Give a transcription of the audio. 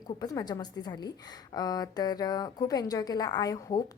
खूपच मजा मस्ती झाली. तर खूप एन्जॉय केला. I hope.